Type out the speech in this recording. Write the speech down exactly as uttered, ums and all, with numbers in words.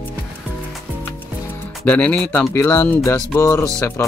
Dan ini tampilan dashboard Chevrolet.